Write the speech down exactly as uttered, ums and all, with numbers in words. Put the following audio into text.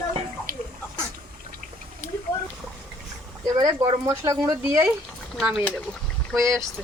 এবারে গরম মশলা গুঁড়ো দিয়েই নামিয়ে দেবো, হয়ে এসছে।